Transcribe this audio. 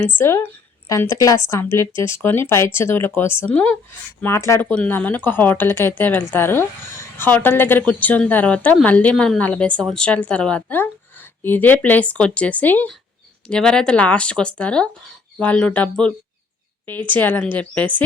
10th class complete చేసుకొని పై చదువుల కోసము మాట్లాడుకుందామని ఒక హోటల్కి అయితే వెళ్తారు. హోటల్ దగ్గర కూర్చున్న తర్వాత మళ్ళీ మనం 40 సంవత్సరాల తర్వాత ఇదే ప్లేస్కి వచ్చేసి ఎవరైతే లాస్ట్కి వస్తారో వాళ్ళు డబ్బు పే చేయాలని చెప్పేసి.